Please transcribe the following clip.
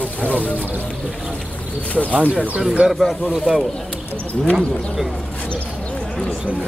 عندي. بعثوا له توا.